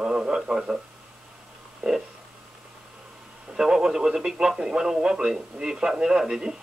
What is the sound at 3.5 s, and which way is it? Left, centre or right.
Radio, centre.